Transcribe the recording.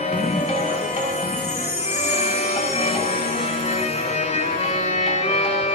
(no speech)